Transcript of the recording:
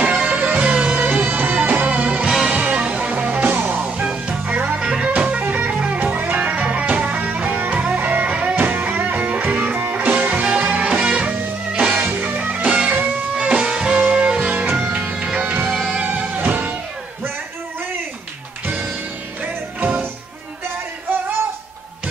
Brand new ring that it was from Daddy up.